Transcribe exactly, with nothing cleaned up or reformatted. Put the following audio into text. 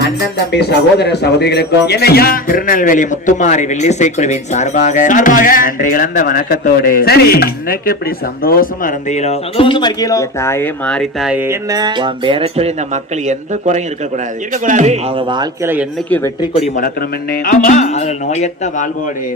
அண்ணன் தம்பி சகோதர சகோதரிகளுக்கும் என்னய்யா? திருநெல்வேலி முத்துமாரி வில்லிசை குழுவின் சார்பாக சார்பாக நன்றி கலந்த வணக்கத்தோடு. சரி. இன்னைக்கு இப்படி சந்தோஷமா இருந்தீங்களோ? சந்தோஷமா இருக்கீங்களோ? என் தாயே மாரி தாயே, என்ன? உன் பேரை சொல்லி இந்த மக்கள் எந்த குறையும் இருக்கக்கூடாது. இருக்கக்கூடாது. அவங்க வாழ்க்கையில என்னைக்கு வெற்றி கொடி முழக்கணும்னு, ஆமா. அவர்கள் நோயத்த வாழ்வோடு.